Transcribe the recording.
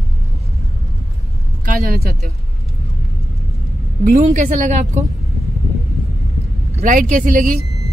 कहाँ जाना चाहते हो? ग्लूम कैसा लगा आपको? राइड कैसी लगी?